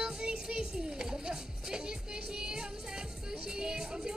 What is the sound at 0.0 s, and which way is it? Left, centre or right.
Music, centre.